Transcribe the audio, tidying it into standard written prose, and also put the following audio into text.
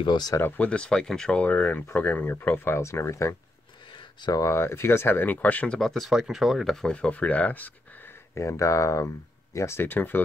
Evo setup with this flight controller and programming your profiles and everything. So if you guys have any questions about this flight controller, definitely feel free to ask. And yeah, stay tuned for those.